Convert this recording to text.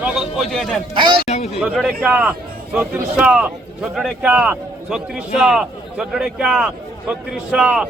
ওই জায়গায় দেন। 14 টাকা, 3600, 14 টাকা, 3600, 14 টাকা, 3600।